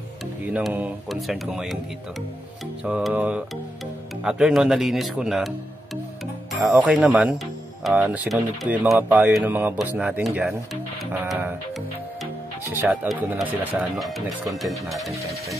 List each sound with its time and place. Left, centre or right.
0.5 s speech: centre
2.8 s speech: centre
6.5 s speech: centre
12.7 s speech: centre